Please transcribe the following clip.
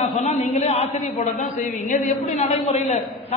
சொன்னா நீங்களே ஆச்சரியப்பட தான் செய்வீங்க. இது எப்படி நடைமுறையில்?